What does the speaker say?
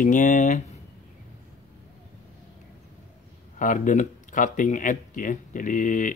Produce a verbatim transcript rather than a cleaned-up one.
Ini hardened cutting edge ya. Jadi.